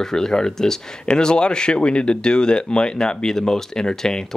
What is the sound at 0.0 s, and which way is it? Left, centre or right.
Speech, centre.